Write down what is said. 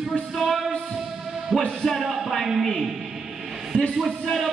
Superstars was set up by me. This was set up.